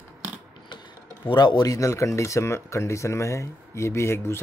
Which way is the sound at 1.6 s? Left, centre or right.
Left.